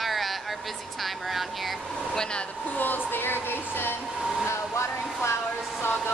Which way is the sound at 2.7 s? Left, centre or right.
Left.